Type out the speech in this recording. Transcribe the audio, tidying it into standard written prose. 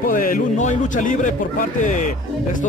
De No hay lucha libre por parte de estos.